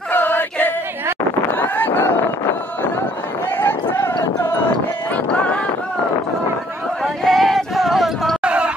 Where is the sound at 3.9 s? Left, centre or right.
Left.